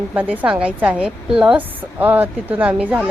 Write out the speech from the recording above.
मध्ये सांगायचं आहे. प्लस तिथून आम्ही झालं.